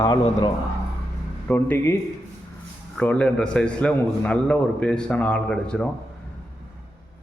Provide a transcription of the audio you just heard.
Hall வந்துடும். 20க்கு 12 என்ற சைஸில் உங்களுக்கு நல்ல ஒரு பேஸான ஹால் கிடச்சிரும்.